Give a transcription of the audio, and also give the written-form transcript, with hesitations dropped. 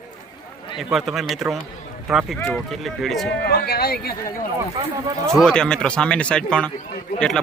એકવાર તમે મિત્રો ટ્રાફિક જુઓ, કેટલી ભીડ છે. જુઓ ત્યાં મિત્રો, સામેની સાઈડ પણ કેટલા.